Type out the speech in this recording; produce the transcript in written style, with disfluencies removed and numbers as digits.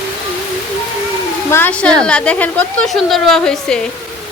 মাশাআল্লাহ, দেখেন কত সুন্দর রোয়া হয়েছে।